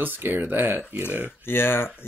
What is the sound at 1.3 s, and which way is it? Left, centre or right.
Speech, left.